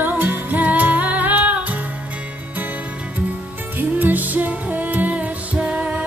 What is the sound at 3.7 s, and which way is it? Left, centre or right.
Music, right.